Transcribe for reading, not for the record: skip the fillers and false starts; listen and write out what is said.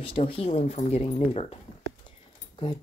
They're still healing from getting neutered. Good.